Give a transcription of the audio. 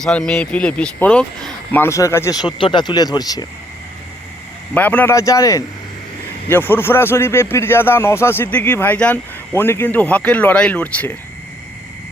মেহফিলে বিস্ফোরক মানুষের কাছে সত্যটা তুলে ধরছে। ভাই, আপনারা জানেন যে ফুরফুরা শরীফে পীরজাদা নওশাদ সিদ্দিকী ভাইজান উনি কিন্তু হকের লড়াই লড়ছে।